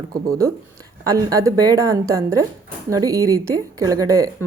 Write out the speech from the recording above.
ಮಾಡ್ಕೋಬೋದು. ಅಲ್ಲಿ ಅದು ಬೇಡ ಅಂತ ಅಂದರೆ ನೋಡಿ, ಈ ರೀತಿ ಕೆಳಗಡೆ.